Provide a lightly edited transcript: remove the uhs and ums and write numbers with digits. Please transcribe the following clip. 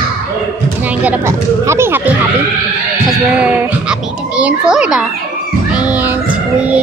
And I'm gonna put happy, happy, happy, because we're happy to be in Florida. And we